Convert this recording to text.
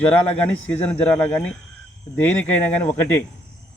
జ్వరాలకు కానీ సీజన్ జ్వరాలకు కానీ దేనికైనా కానీ ఒకటే.